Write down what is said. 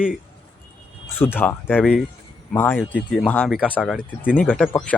सुद्धा त्यावेळी महायुती, महाविकास आघाडीतील तिन्ही घटक पक्षांनी.